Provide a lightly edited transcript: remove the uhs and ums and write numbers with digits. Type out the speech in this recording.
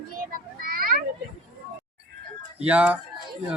या.